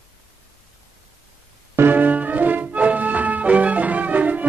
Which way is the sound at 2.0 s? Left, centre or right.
Right.